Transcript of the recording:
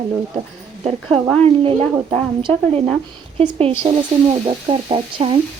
होतं. तर खवा आणलेला होता. आमच्याकडे ना हे स्पेशल असे मोदक करतात छान.